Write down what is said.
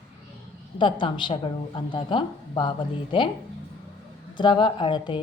ದತ್ತಾಂಶಗಳು ಅಂದಾಗ ಬಾವಲಿ ಇದೆ, ದ್ರವ ಅಳತೆ.